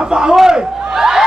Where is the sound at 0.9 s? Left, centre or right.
Centre.